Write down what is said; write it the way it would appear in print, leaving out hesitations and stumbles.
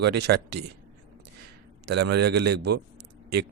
কয়টি? 60টি। তাহলে আমরা আগে লিখব।